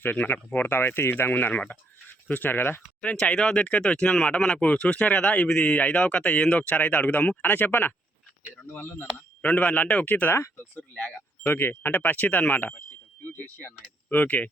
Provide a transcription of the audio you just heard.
Friends, మనకు fourth అయితే ఈ విధంగా ఉందన్నమాట. చూసినారు కదా ఫ్రెండ్స్, ఐదవ దగ్గరికి అయితే వచ్చిందనమాట. మనకు చూసినారు కదా, ఇది ఐదవ కథ ఏందో ఒకసారి అయితే అడుగుదాము. అన్న చెప్పనా? ఇది రెండు వందలు ఉందన్న. రెండు వందలు అంటే ఒక ఈతదా? తొలసూరు లేగా. ఓకే, అంటే ఫస్ట్ ఈత అనమాట. ఫస్ట్ ప్యూర్ జెర్సీ అన్న ఇది. ఓకే.